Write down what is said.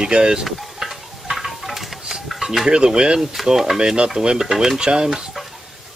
You guys, can you hear the wind? I mean, not the wind, but the wind chimes.